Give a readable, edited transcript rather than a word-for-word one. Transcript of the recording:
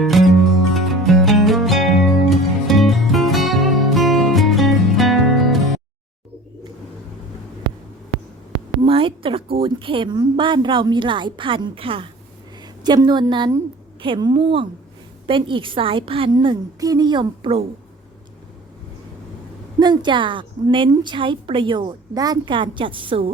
ไม้ตระกูลเข็มบ้านเรามีหลายพันธุ์ค่ะ จำนวนนั้นเข็มม่วงเป็นอีกสายพันธุ์หนึ่งที่นิยมปลูก เนื่องจากเน้นใช้ประโยชน์ด้านการจัดสวน